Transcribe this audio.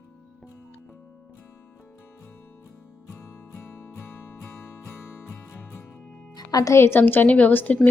आता हे चमच्याने व्यवस्थित.